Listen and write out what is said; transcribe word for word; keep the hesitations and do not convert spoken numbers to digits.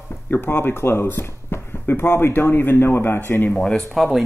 You're probably closed. We probably don't even know about you anymore. There's probably